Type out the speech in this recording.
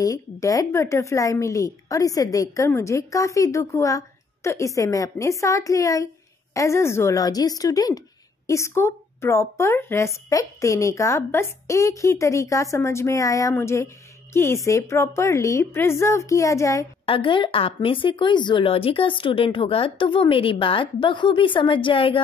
एक dead butterfly मिली और इसे देखकर मुझे काफी दुख हुआ, तो इसे मैं अपने साथ ले आई। As a zoology student इसको प्रॉपर रेस्पेक्ट देने का बस एक ही तरीका समझ में आया मुझे कि इसे प्रॉपरली प्रिजर्व किया जाए। अगर आप में से कोई ज़ूलॉजी का स्टूडेंट होगा तो वो मेरी बात बखूबी समझ जाएगा।